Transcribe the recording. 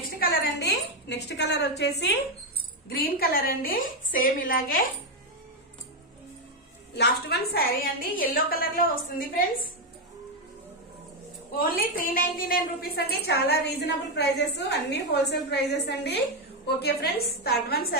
Next colour అండి. Next colour వచ్చేసి green colour అండి. సేమ్ ఇలాగే లాస్ట్ వన్ శారీ అండి. ఎల్లో కలర్ లో వస్తుంది friends. Only 399 rupees అండి. చాలా రీజనబుల్ ప్రైజెస్, అన్ని హోల్సేల్ ప్రైజెస్ అండి. Okay friends, third one.